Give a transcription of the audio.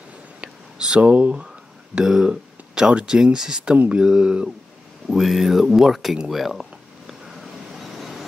So the charging system will working well.